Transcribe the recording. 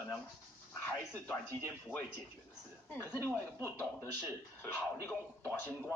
能还是短期间不会解决的事。可是另外一个不懂的是，好，你讲大心肝。